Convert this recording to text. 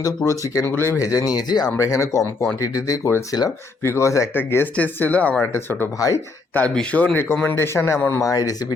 কিন্তু পুরো চিকেনগুলোই ভেজে নিয়েছি। আমরা এখানে কম কোয়ান্টিটিতেই করেছিলাম, because একটা গেস্ট এসেছিলো, আমার একটা ছোট ভাই, তার ভীষণ রেকমেন্ডেশনে আমার মা এই রেসিপি।